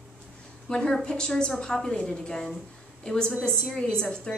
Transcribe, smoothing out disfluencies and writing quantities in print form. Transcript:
When her pictures were populated again, it was with a series of